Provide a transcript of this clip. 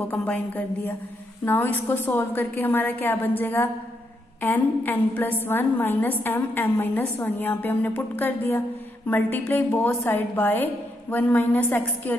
को कंबाइन कर दिया। नाउ इसको सॉल्व करके हमारा क्या बन जाएगा, n n plus 1 minus m m minus 1, यहाँ पे हमने पुट कर दिया। Multiply both side by 1 minus x square।